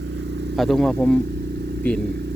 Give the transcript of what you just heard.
ถ้าสมมุติว่าผมปีน